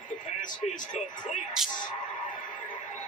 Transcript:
The pass is complete.